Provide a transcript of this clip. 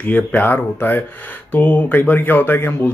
है, प्यार होता है। तो कई बार क्या होता है कि हम बोलते